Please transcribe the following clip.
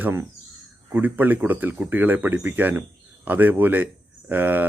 അദ്ദേഹം കുടിപ്പള്ളിക്കൂടത്തിൽ കുട്ടികളെ പഠിപ്പിക്കാനും അതേപോലെ.